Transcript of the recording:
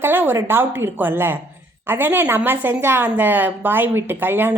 ஒரு டவுட் இருக்கும்ல, அதானே நம்ம செஞ்சால் அந்த பாய் வீட்டு கல்யாணம்.